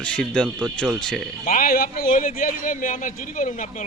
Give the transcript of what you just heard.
সিদ্ধান্ত চলছে। ভাই, আপনাকে হইলে দিয়ে দিবেন, আমরা চুরি করুন আপনার।